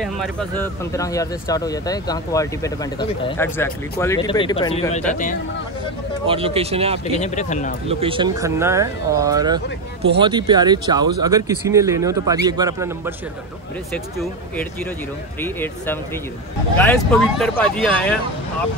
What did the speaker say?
हमारे पास 15,000 से स्टार्ट हो जाता है, कहाँ क्वालिटी पे डिपेंड करता है। एग्जैक्टली, क्वालिटी पे डिपेंड करता है। और लोकेशन है आपकी? लोकेशन खन्ना। लोकेशन खन्ना है। और बहुत ही प्यारे चाउस, अगर किसी ने लेने हो तो पाजी एक बार अपना नंबर शेयर कर दो। 6280038730। गाइस पवित्र पाजी आए हैं, आप।